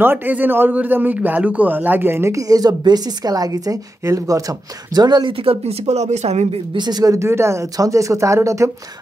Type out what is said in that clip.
Not as an algorithmic भ्यालुको लागि होइन कि एज अ बेसिसका लागि चाहिँ हेल्प गर्छ। General ethical principal, अब यसमा हामी विशेष गरी दुईवटा छन्, यसको चारवटा थियो।